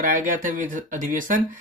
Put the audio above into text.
कराया गया था अधिवेशन।